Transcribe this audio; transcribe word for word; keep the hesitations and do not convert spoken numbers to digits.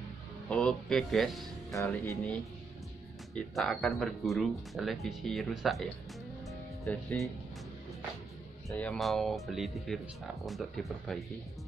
Oke guys, kali ini kita akan berburu televisi rusak ya. Jadi saya mau beli T V rusak untuk diperbaiki.